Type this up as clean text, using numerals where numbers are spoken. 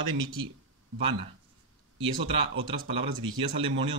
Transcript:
De Miki Vana. Y es otras palabras dirigidas al demonio.